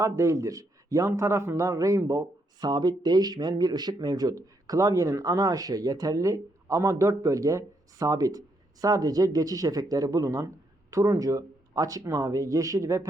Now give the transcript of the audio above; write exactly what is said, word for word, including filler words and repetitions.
Değildir. Yan tarafında rainbow, sabit değişmeyen bir ışık mevcut. Klavyenin ana ışığı yeterli ama dört bölge sabit. Sadece geçiş efektleri bulunan turuncu, açık mavi, yeşil ve